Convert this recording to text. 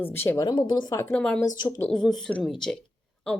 Bir şey var ama bunun farkına varmanız çok da uzun sürmeyecek. Ama